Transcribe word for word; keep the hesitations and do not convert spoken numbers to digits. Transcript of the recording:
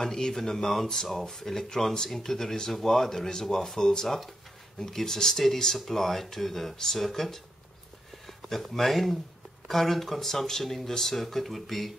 Uneven amounts of electrons into the reservoir. The reservoir fills up and gives a steady supply to the circuit. The main current consumption in the circuit would be